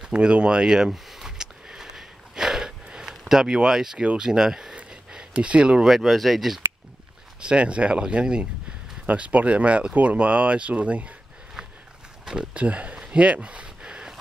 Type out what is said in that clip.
With all my WA skills, you know, you see a little red rosette, it just stands out like anything. I spotted them out of the corner of my eye, sort of thing. But yeah.